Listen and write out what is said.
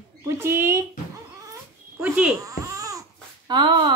Puchi, Puchi.